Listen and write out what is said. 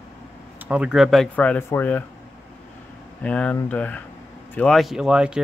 A little Grab Bag Friday for you. And if you like it, you like it.